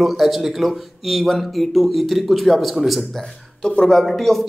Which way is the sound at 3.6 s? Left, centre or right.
Centre.